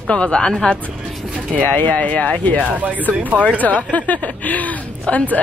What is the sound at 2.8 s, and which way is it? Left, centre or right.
Speech, right.